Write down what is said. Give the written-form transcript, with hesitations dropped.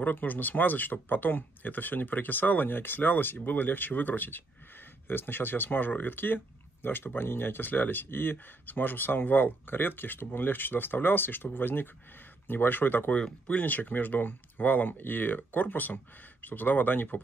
Рот нужно смазать, чтобы потом это все не прокисало, не окислялось и было легче выкрутить. Соответственно, сейчас я смажу витки, да, чтобы они не окислялись, и смажу сам вал каретки, чтобы он легче сюда вставлялся и чтобы возник небольшой такой пыльничек между валом и корпусом, чтобы туда вода не попадала.